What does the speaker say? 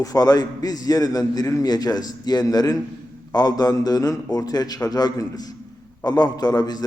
Ufalayıp biz yeniden dirilmeyeceğiz diyenlerin aldandığının ortaya çıkacağı gündür. Allah-u Teala bizleri